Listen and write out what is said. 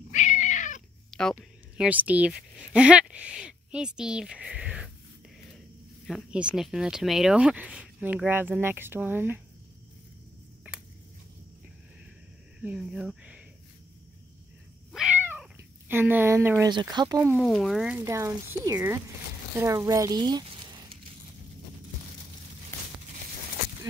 Oh, here's Steve. Hey, Steve. Oh, he's sniffing the tomato. Let me grab the next one. Here we go. And then there was a couple more down here that are ready.